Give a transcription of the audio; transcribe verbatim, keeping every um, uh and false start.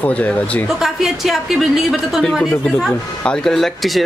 हो जाएगा जी। तो काफी अच्छी आपकी बिजली की बचत होने वाली है बिल्कुल बिल्कुल इसके साथ। बिल्कुल। आजकल इलेक्ट्रिक।